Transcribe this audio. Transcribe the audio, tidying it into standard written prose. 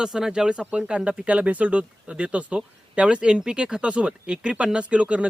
असताना ज्यावेळेस आपण कांदा पिकाला बेसल डोस देत असतो त्यावेळेस NPK खतासोबत एकरी 50 किलो करणं.